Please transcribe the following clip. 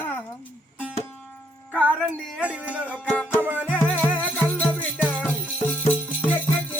కారండి అడవిలో కాంతమానే కన్న బిడ్డ.